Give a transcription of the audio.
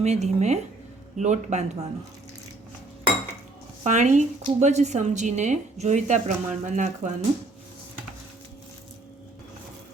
ધીમે ધીમે લોટ બાંધવાનો. પાણી ખૂબ જ સમજીને જોઈતા પ્રમાણમાં નાખવાનું.